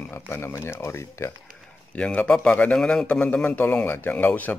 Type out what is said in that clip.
apa namanya, Orida. Ya nggak apa-apa, kadang-kadang teman-teman tolonglah, nggak usah.